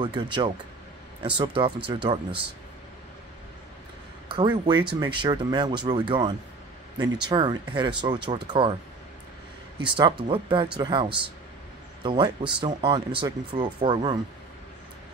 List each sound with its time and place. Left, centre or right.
0.0 s speech: centre
4.3 s speech: centre
9.8 s speech: centre